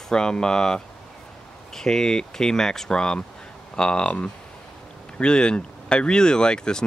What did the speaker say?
From Kmaxrom. I really like this